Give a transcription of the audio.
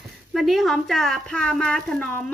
วันนี้หอมจะพามาถนอม